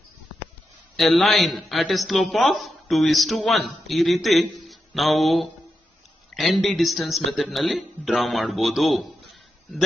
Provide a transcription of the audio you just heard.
A line at a slope of 2:1. ಈ ರೀತಿ ನಾವು ND distance method ನಲ್ಲಿ ಡ್ರಾ ಮಾಡಬಹುದು.